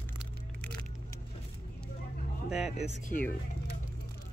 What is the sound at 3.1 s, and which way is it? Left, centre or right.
Speech, left.